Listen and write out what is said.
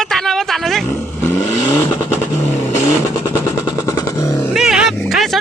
ตัดหน่อยมาตัดหน่อยสิ นี่ครับใครสน